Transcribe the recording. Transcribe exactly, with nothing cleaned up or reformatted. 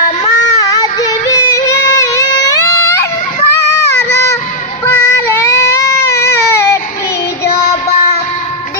নামাজ বিহীন পারা পারে কি জবাব।